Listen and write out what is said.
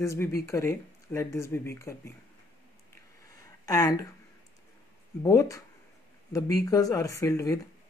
This be beaker A, let this be beaker B. And both the beakers are filled with